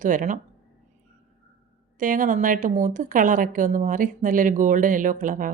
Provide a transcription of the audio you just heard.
വരണം. തേങ്ങ നന്നായിട്ട് മൂത്ത് കളറൊക്കെ ഒന്ന് മാറി നല്ലൊരു ഗോൾഡൻ യെല്ലോ കളറാകും.